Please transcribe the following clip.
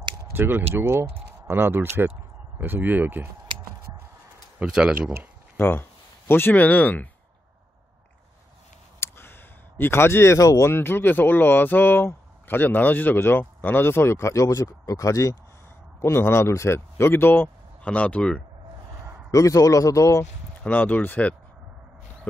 제거를 해주고 하나 둘 셋. 그래서 위에 여기 잘라주고. 자, 보시면은 이 가지에서 원줄기에서 올라와서 가지가 나눠지죠, 그죠? 나눠져서 요 보시죠, 요 가지 꽂는 하나 둘 셋, 여기도 하나 둘, 여기서 올라와서도 하나 둘 셋.